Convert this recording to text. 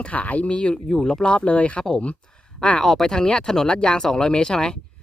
ขายมีอยู่รอบๆเลยครับผม ออกไปทางเนี้ยถนนลาดยาง 200 เมตรใช่ไหม